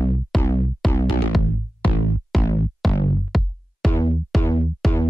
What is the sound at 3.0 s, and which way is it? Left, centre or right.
Music, centre.